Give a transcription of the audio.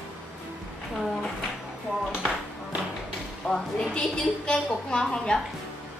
Ủa, lý trí chứ cái cục ngon không vậy?